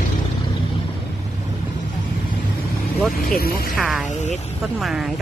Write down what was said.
รถเข็นขายต้นไม้